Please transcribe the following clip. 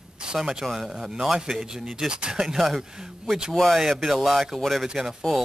So much on a knife edge, and you just don't know which way a bit of luck or whatever it's going to fall.